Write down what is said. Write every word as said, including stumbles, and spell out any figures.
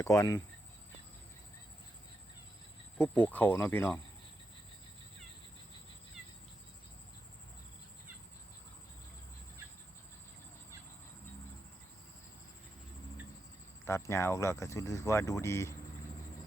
กร ผู้ปลูกข้าวเนาะพี่น้อง ตัดหญ้าออกแล้วก็รู้สึกว่าดูดี